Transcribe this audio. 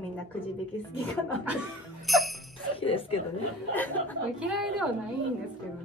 みんなくじ引き好きかな。好きですけどね。嫌いではないんですけど。